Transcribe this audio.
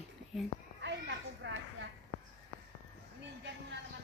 Ayan. Ay, naku, grasya. Inindiyan mo na naman.